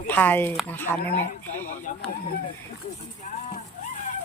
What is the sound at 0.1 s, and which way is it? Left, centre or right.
Speech, centre.